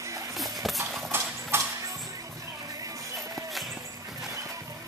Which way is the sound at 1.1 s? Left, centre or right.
Right.